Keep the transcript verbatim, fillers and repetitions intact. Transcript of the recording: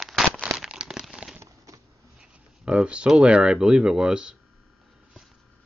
Of Soler, I believe it was.